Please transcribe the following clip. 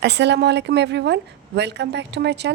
আসসালামু আলাইকুম everyone, welcome back to my channel.